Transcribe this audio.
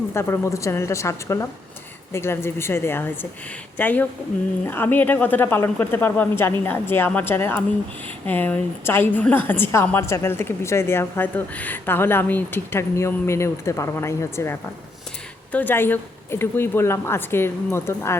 তারপরে মধুর চ্যানেলটা সার্চ করলাম, দেখলাম যে বিষয় দেওয়া হয়েছে। যাই হোক, আমি এটা কতটা পালন করতে পারবো আমি জানি না, যে আমার চ্যানেল আমি চাইবো না যে আমার চ্যানেল থেকে বিষয় দেওয়া হোক, হয়তো তাহলে আমি ঠিকঠাক নিয়ম মেনে উঠতে পারবো না, এই হচ্ছে ব্যাপার। তো যাই হোক, এটুকুই বললাম আজকের মতন। আর।